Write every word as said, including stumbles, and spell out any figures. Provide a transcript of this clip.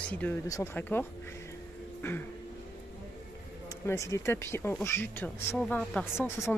Aussi de, de Centrakor. On a ici des tapis en jute cent vingt par cent soixante-dix.